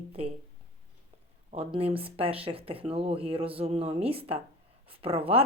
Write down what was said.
Одним з перших технологій розумного міста впроваджено.